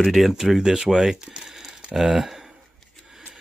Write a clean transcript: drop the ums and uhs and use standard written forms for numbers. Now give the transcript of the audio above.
Put it in through this way.